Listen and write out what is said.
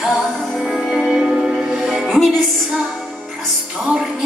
Небеса просторнее.